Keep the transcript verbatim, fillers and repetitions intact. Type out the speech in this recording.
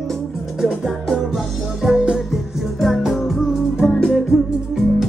You got to rock, you got to dance, you got to move on the groove.